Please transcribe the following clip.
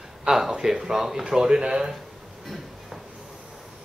อ่ะโอเค พร้อม intro ด้วยนะ